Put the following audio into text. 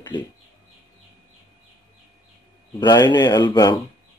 Bryonia album.